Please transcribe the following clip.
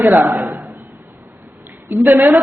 வருகிறார்கள். இந்த நேரத்தில்.